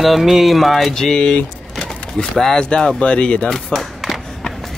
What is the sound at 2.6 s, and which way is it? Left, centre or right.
Speech, left.